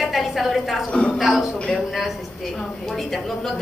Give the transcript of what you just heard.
Catalizador estaba soportado sobre unas bolitas, no.